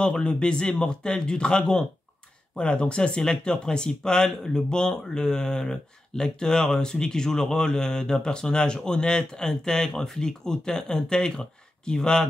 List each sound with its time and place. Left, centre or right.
0.0 s a man's voice: left
3.2 s a man's voice: centre